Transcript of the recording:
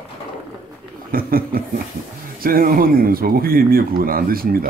쌤 어머니는 소고기 미역국은 안 드십니다.